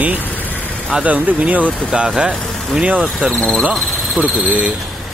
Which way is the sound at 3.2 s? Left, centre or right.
Right.